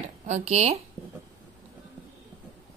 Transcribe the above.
Okay.